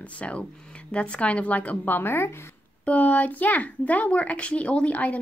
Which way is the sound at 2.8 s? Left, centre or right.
Left.